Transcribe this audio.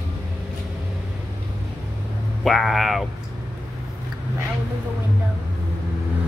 Wow. Out of the window.